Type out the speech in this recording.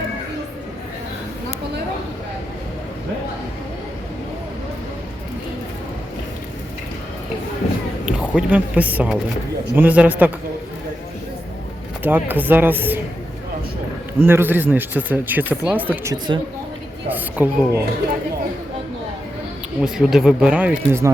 Хоч би писали. Вони зараз так зараз не розрізниш, чи це пластик, чи це скло. Ось люди вибирають, не знаю.